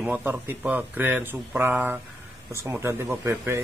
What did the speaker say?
Motor tipe Grand, Supra, terus kemudian tipe bebek.